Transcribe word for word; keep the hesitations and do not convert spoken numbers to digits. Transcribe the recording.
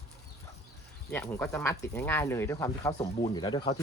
เนี่ยผมก็จะมัดติดง่ายๆเลยด้วยความที่เขาสมบูรณ์อยู่แล้วด้วยเขาที่